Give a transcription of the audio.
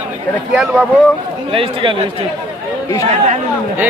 এটা কি আলু বাবু? স্টিক আলু, স্টিক।